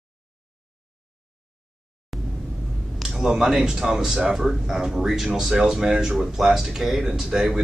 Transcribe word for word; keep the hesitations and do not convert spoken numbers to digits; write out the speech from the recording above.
Hello, my name's Thomas Safford. I'm a regional sales manager with Plasticade, and today we